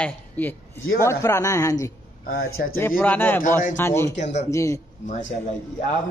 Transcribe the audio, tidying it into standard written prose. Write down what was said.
है ये बहुत पुराना है। हाँ जी। अच्छा, ये पुराना है बहुत। हाँ जी, के अंदर जी माशाअल्लाह। आप।